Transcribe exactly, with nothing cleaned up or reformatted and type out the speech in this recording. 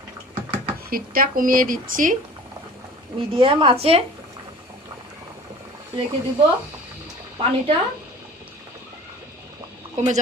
হিটটা কমিয়ে দিচ্ছি, মিডিয়াম আছে রেখে দিব। পানিটা কমে।